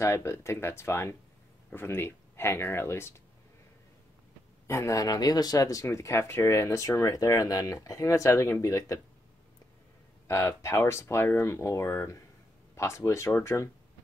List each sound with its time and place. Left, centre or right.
0.0 s speech: left
4.6 s speech: left
10.2 s speech: left